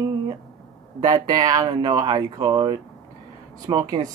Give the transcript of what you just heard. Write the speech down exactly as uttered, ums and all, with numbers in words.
That thing, I don't know how you call it. Smoking.